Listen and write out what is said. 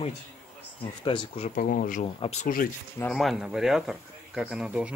В тазик уже положил, обслужить нормально вариатор, как оно должно.